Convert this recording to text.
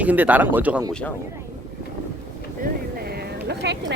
근데 나랑 먼저 간 곳이야. Nó khác.